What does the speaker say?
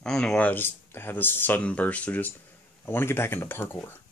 I don't know why I just had this sudden burst of just, I want to get back into parkour.